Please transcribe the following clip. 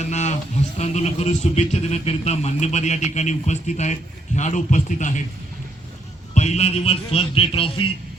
त्यांना हस्तांदोलन करून शुभेच्छा देण्याकरिता मान्यवर या ठिकाणी उपस्थित आहेत, खेळाडू उपस्थित आहेत. पहिला दिवस, first day trophy.